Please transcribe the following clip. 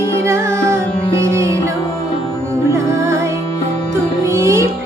ফিরিল কুলায়, তুমি।